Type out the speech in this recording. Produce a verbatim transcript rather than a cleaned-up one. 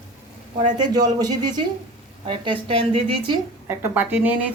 কড়াইতে জল বসিয়ে দিয়েছি আর একটা স্ট্যান্ড দিয়ে দিয়েছি, একটা বাটি নিয়ে নিয়েছি।